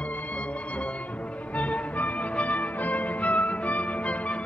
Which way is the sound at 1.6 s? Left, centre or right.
Left.